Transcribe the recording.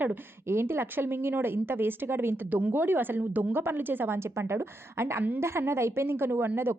ఏంటి లక్షలు మింగినోడు, ఇంత వేస్ట్ గాడివి, ఇంత దొంగోడి, అసలు నువ్వు దొంగ పనులు చేసావా అని చెప్పి అంటాడు. అంటే అందరు అన్నది అయిపోయింది, ఇంకా నువ్వు అన్నది.